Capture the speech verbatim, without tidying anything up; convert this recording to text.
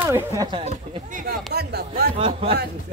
Baban, baban, baban.